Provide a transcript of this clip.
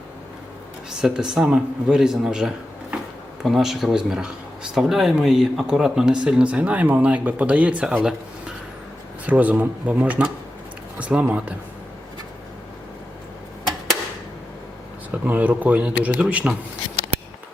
Все те саме вирізано вже по наших розмірах. Вставляємо її, акуратно, не сильно згинаємо, вона якби подається, але з розумом, бо можна зламати. З одною рукою не дуже зручно.